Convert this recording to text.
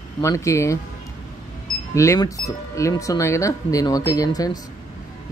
మనకి లిమిట్స్ ఉన్నాయి కదా, దీన్ని ఓకే చేయండి ఫ్రెండ్స్.